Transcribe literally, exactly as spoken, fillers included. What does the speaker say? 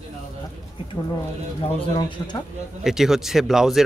এটা হলো ব্লাউজের অংশটা। এটি হচ্ছে ব্লাউজের।